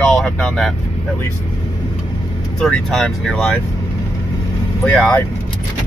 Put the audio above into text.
All have done that at least 30 times in your life. But yeah, I